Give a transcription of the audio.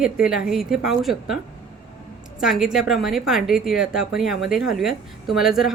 घेतलेला आहे, इथे पाहू शकता. सांगितल्याप्रमाणे पांढरे तीळ आता आपण यामध्ये घालूयात. तुम्हाला जर